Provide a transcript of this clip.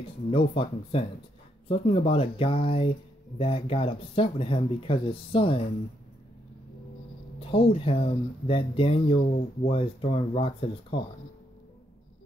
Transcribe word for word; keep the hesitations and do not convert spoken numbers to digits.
No fucking sense. Something about a guy that got upset with him because his son told him that Daniel was throwing rocks at his car.